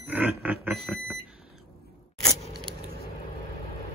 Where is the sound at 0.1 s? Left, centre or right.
Centre.